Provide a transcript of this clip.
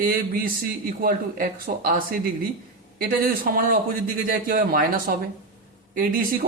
ABC equal to 180 degree. এটা যদি সমানের অপোজিট দিকে যায়, কী হবে? মাইনাস হবে। এডিসি।